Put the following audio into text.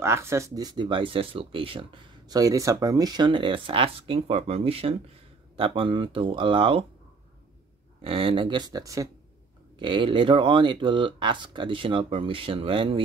Access this device's location. So it is a permission, it is asking for permission. Tap on to allow, and I guess that's it. Okay, later on it will ask additional permission when we